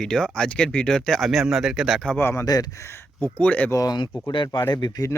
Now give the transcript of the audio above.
Video. আজকের ভিডিওতে আমি আপনাদেরকে দেখাবো আমাদের পুকুর এবং পুকুরের পাড়ে বিভিন্ন।